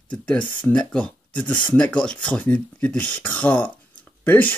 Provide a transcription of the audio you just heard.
Jidisne'go ałtso yidiłtaa'. Béésh.